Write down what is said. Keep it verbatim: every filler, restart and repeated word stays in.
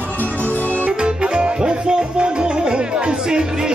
Of, of, of, of, tu sempre.